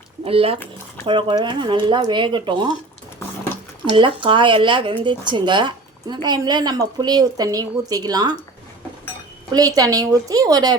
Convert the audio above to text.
நல்லா குழ குழன்னு நல்லா வேகட்டும். நல்லா காயெல்லாம் வெந்துச்சுங்க. இந்த டைமில் நம்ம புளி தண்ணி ஊற்றிக்கலாம். புளி தண்ணி ஊற்றி ஒரு